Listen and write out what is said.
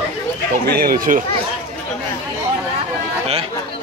Topinya lucu. Hah?